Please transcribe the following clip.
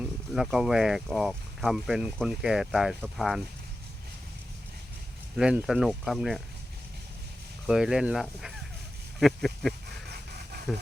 แล้วก็แหวกออกทำเป็นคนแก่ไต่สะพาน เล่นสนุกครับเนี่ย เคยเล่นละ